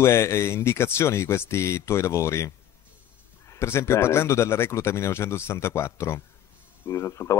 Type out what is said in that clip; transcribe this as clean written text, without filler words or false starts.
Indicazioni di questi tuoi lavori. Per esempio, Bene. Parlando della Recluta 1964. 1964.